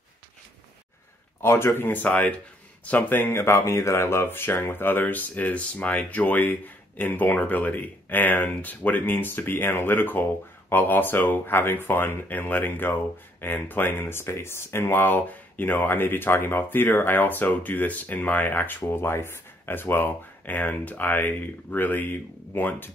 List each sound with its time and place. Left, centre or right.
1.4 s speech: left